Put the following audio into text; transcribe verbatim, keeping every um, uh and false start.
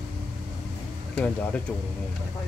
걔가 이제 아래쪽으로 오는 건가요?